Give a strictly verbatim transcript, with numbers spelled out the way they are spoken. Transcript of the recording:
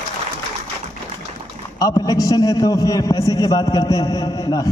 अब इलेक्शन है तो फिर पैसे की बात करते हैं ना।